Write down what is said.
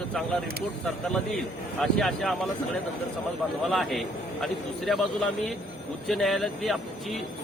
चांगला रिपोर्ट सरकारला देईल, अशी आशा आम्हाला सगळ्या धनगर समाज बांधवाला आहे. आणि दुसऱ्या बाजूला आम्ही उच्च न्यायालयातली आमची